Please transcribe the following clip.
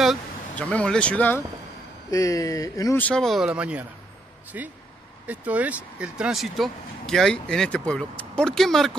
Llamémosle ciudad, en un sábado a la mañana, ¿sí? Esto es el tránsito que hay en este pueblo. ¿Por qué marco?